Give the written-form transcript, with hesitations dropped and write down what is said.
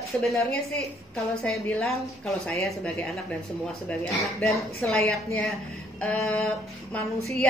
Sebenarnya sih kalau saya bilang, kalau saya sebagai anak dan semua sebagai anak dan selayaknya manusia.